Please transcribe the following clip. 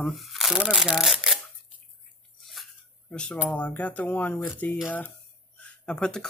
So what I've got, first of all, I've got the one with the, I put the